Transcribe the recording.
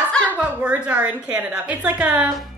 Ask her what words are in Canada. It's like a